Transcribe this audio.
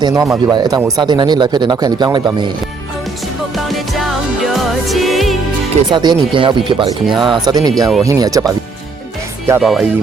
တင်သွားမှာဖြစ်ပါတယ်အဲကြောင့်မို့စာတင်နိုင်နေလိုက်ဖက်တဲ့နောက်ခံလေးပြောင်းလိုက်ပါမယ် ချစ်ဖို့ကောင်းတဲ့ကြောင်ပြောကြည့် ကဲစာတင်နေပြန်ရောက်ပြီဖြစ်ပါတယ်ခင်ဗျာစာတင်နေပြန်ဟိုဟင်းနေရချက်ပါပြီရသွားပါပြီ။